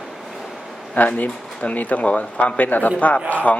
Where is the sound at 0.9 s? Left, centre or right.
Left.